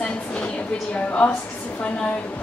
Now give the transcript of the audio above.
Sends me a video, asks if I know the